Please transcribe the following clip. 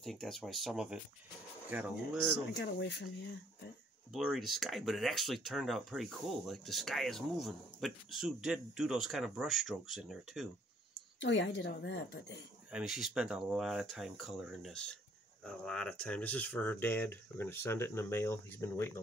I think that's why some of it got a little... I got away from you, but... blurry the sky, but it actually turned out pretty cool. Like the sky is moving. But Sue did do those kind of brush strokes in there too. Oh yeah, I did all that, but... I mean, she spent a lot of time coloring this. A lot of time. This is for her dad. We're going to send it in the mail. He's been waiting a